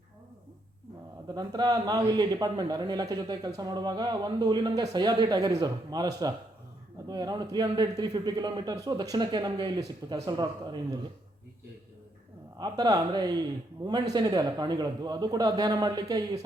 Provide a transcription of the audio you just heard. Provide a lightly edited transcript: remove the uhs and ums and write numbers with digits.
ಅದರ ನಂತರ ನಾವು ಇಲ್ಲಿ ಡಿಪಾರ್ಟ್ಮೆಂಟ್ ಅರಣ್ಯ ಇಲಾಖೆ ಜೊತೆ ಕೆಲಸ ಮಾಡುವಾಗ ಒಂದು ಹುಲಿ ನಮಗೆ ಸಹ್ಯಾದ್ರಿ ಟೈಗರ್ ರಿಸರ್ವ್, ಮಹಾರಾಷ್ಟ್ರ, ಅದು ಅರೌಂಡ್ 300-350 ಕಿಲೋಮೀಟರ್ಸು ದಕ್ಷಿಣಕ್ಕೆ ನಮಗೆ ಇಲ್ಲಿ ಸಿಕ್ತು, ಕ್ಯಾಸಲ್ ರಾಕ್ ರೇಂಜಲ್ಲಿ. ಆ ಥರ ಅಂದರೆ ಈ ಮೂಮೆಂಟ್ಸ್ ಏನಿದೆ ಅಲ್ಲ ಪ್ರಾಣಿಗಳದ್ದು, ಅದು ಕೂಡ ಅಧ್ಯಯನ ಮಾಡಲಿಕ್ಕೆ ಈ.